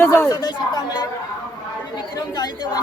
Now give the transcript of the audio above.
सदाशिव कांबळे, मी विक्रम जायते.